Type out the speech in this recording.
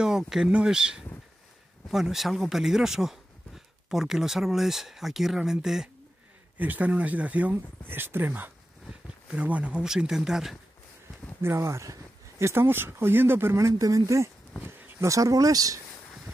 Que no es, bueno, es algo peligroso porque los árboles aquí realmente están en una situación extrema. Pero bueno, vamos a intentar grabar. Estamos oyendo permanentemente los árboles.